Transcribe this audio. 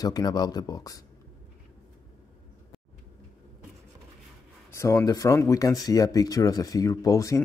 Talking about the box. So on the front we can see a picture of the figure posing.